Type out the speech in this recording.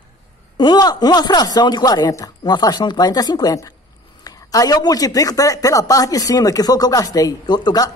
Uma fração de 40. Uma fração de 40 é 50. Aí eu multiplico pela parte de cima, que foi o que eu gastei. Eu,